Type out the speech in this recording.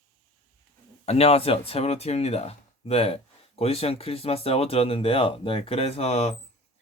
안녕하세요. 제브로팀입니다. 네, 곧 있으면 크리스마스라고 들었는데요. 네, 그래서.